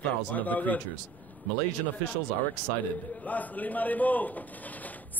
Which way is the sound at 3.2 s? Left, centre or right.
Left.